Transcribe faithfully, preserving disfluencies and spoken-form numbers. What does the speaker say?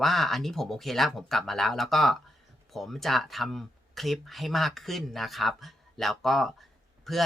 ว่าอันนี้ผมโอเคแล้วผมกลับมาแล้ว แล้วก็ ผมจะทำคลิปให้มากขึ้นนะครับ แล้วก็เพื่อ